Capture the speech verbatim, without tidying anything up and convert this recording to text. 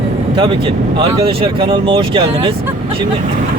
Tabii ki. Arkadaşlar, kanalıma hoş geldiniz. Şimdi.